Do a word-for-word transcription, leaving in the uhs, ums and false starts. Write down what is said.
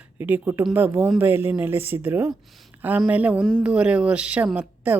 ಇಡೀ ಕುಟುಂಬ ಬಾಂಬೆಯಲ್ಲಿ ನೆಲೆಸಿದರು. ಆಮೇಲೆ ಒಂದೂವರೆ ವರ್ಷ ಮತ್ತೆ.